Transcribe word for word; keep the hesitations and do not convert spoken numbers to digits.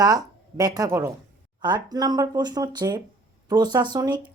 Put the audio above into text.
তা ব্যাখ্যা করো। আট নম্বর প্রশ্ন হচ্ছে, প্রশাসনিক।